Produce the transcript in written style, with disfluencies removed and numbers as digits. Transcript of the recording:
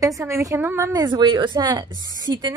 Pensando y dije, no mames, güey, o sea, si tenemos